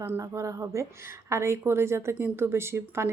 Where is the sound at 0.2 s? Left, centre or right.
Right.